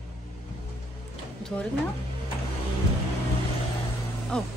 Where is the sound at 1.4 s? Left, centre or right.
Centre.